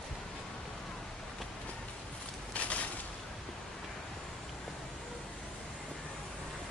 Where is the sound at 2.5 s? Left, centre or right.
Left.